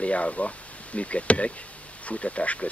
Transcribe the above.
Állva működtek futtatás közben.